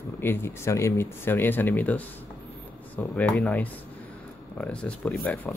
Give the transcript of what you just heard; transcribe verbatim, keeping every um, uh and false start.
eighty, seventy-eight, seventy-eight centimeters. So very nice. Alright, let's just put it back for